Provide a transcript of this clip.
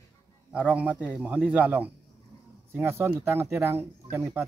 Arong mate Mohani along Singhason Jutang Aterang pen kepat.